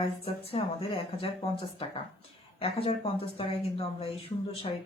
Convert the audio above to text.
Price যাচ্ছে আমাদের 1050 টাকা। 1050 টাকায় কিন্তু আমরা এই সুন্দর শাড়ি।